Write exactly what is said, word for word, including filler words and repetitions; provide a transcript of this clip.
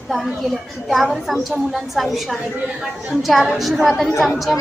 दान केलं की त्यावरच आमच्या मुलांचं आयुष्य आहे. तुमच्या आशीर्वादानेच आमच्या.